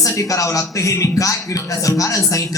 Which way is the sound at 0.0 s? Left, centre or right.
Left.